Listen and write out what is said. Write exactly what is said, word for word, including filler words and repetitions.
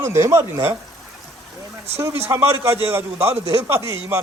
네 마리네. 서비 세 마리까지 해가지고 나는 네 마리에 이만.